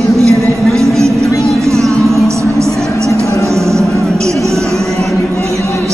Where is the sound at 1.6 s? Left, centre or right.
Right.